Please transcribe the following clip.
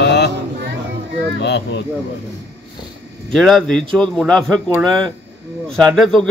جیڑا دھی چود منافق ہونا ہے، ساڈے تو۔